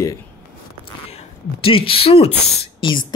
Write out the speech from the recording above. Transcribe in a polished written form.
The truth is.